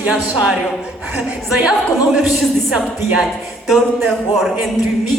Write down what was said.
Я шарю. Заявка номер 65. Тортегор Ендрю.